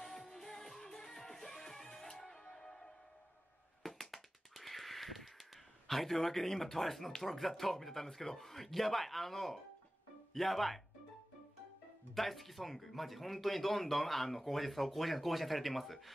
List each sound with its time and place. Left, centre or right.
0.0 s music: centre
3.8 s crow: centre
7.1 s speech: centre
12.1 s speech: centre